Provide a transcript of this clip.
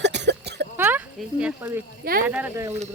ಹಾ. ಯಾವ್ದಾರ.